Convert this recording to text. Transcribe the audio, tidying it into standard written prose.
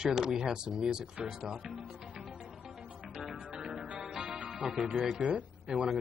Sure that we have some music first off. Okay, very good. And what I'm going